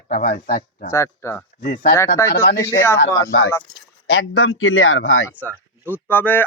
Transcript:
ভাই চারটা। চারটা। জি, চারটা চারটাই তো ধারবানি সেই ক্লিয়ার ধারবান ভাই, মাশাআল্লাহ। একদম ক্লিয়ার ভাই। আচ্ছা, দুধ পাবে।